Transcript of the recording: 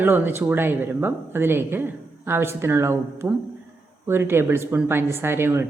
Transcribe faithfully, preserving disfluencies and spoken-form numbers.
വെള്ളം ഒന്ന് ചൂടായി വരുമ്പം അതിലേക്ക് ആവശ്യത്തിനുള്ള ഉപ്പും ഒരു ടേബിൾ സ്പൂൺ പഞ്ചസാരയും.